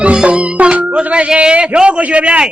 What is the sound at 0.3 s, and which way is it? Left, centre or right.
Music, right.